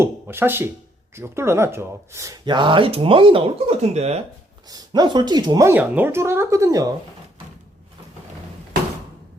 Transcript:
샤시 쭉 둘러놨죠. 야, 이 조망이 나올 것 같은데. 난 솔직히 조망이 안 나올 줄 알았거든요.